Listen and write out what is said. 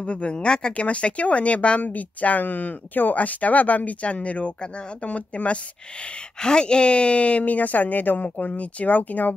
部分が描けました。今日はね、バンビちゃん、今日明日はバンビちゃん塗ろうかなと思ってます。はい、皆さんね、どうもこんにちは。沖縄。